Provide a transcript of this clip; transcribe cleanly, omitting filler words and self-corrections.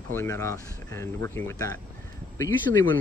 Pulling that off and working with that. But usually when